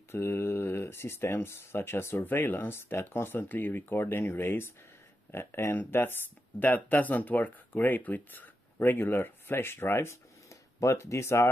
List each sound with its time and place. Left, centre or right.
0.1 s speech: left